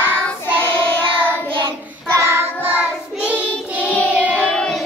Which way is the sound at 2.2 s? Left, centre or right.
Right.